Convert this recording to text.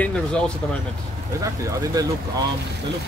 Getting the results at the moment. Exactly. I think they look.